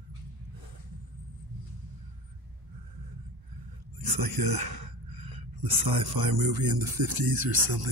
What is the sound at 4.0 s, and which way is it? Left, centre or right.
Speech, right.